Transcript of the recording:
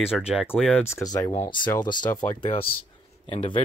These are jack lids because they won't sell the stuff like this individually.